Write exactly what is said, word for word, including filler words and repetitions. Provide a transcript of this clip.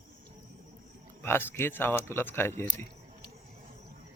भास घे चावा, तुलाच खायची आहे ती.